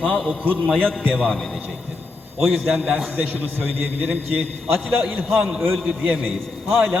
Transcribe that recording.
Okunmaya devam edecektir. O yüzden ben size şunu söyleyebilirim ki Attila İlhan öldü diyemeyiz. Hala.